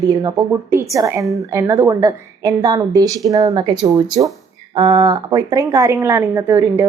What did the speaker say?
അപ്പോൾ good teacher എന്നതുകൊണ്ട് എന്താണ് ഉദ്ദേശിക്കുന്നതെന്നൊക്കെ ചോദിച്ചു. അപ്പോൾ ഇത്രയും കാര്യങ്ങളാണ് ഇന്നത്തെ ഒരു.